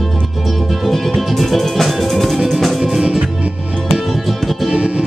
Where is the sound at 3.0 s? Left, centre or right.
Right.